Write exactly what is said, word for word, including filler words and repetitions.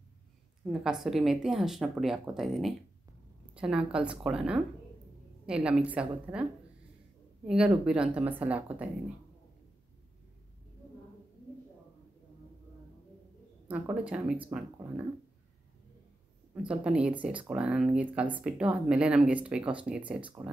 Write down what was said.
ಈಗ ಕಸೂರಿ ಮೇಥಿ, ಅರಿಶಿನ ಪುಡಿ ಹಾಕ್ಕೋತಾ ಇದ್ದೀನಿ. ಚೆನ್ನಾಗಿ ಕಲಿಸ್ಕೊಳ್ಳೋಣ, ಎಲ್ಲ ಮಿಕ್ಸ್ ಆಗೋ ಥರ. ಈಗ ರುಬ್ಬಿರೋಂಥ ಮಸಾಲೆ ಹಾಕ್ಕೋತಾ ಇದ್ದೀನಿ. ಹಾಕ್ಕೊಂಡು ಚೆನ್ನಾಗಿ ಮಿಕ್ಸ್ ಮಾಡ್ಕೊಳ್ಳೋಣ. ಒಂದು ಸ್ವಲ್ಪ ನೀರು ಸೇರಿಸ್ಕೊಳ್ಳೋಣ. ನನಗೆ ಇದು ಕಲಿಸ್ಬಿಟ್ಟು ಆದಮೇಲೆ ನಮಗೆ ಎಷ್ಟು ಬೇಕೋ ಅಷ್ಟು ನೀರು ಸೇರಿಸ್ಕೊಳ್ಳೋಣ.